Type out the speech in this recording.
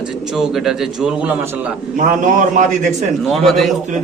যে চোখ, এটা যে জোলগুলো মাশাআল্লাহ। মা নর মাদি দেখছেন? নর মাদি।